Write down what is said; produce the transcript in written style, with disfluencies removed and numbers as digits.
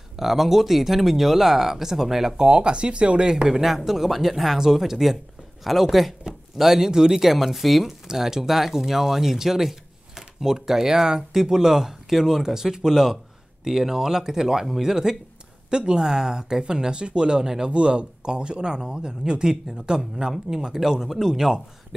Banggood thì theo như mình nhớ là cái sản phẩm này là có cả ship COD về Việt Nam, tức là các bạn nhận hàng rồi mới phải trả tiền. Khá là ok. Đây là những thứ đi kèm bàn phím. Chúng ta hãy cùng nhau nhìn trước đi. Một cái key puller kiêm luôn cả switch puller thì nó là cái thể loại mà mình rất là thích. Tức là cái phần switch puller này nó vừa có chỗ nào nó nhiều thịt để nó cầm nó nắm, nhưng mà cái đầu nó vẫn đủ nhỏ.